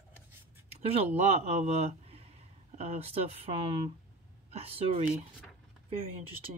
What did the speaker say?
There's a lot of stuff from Asuri. Very interesting.